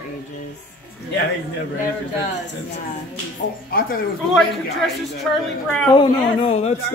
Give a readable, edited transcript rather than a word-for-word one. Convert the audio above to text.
Ages. Yeah, he never ages. Does. Yeah. Oh, I thought it was. Oh, I could dress as Charlie Brown. Oh, no, no, that's.